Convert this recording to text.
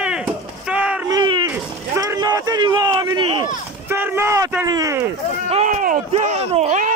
Fermi! Fermate gli uomini! Fermateli! Oh, piano!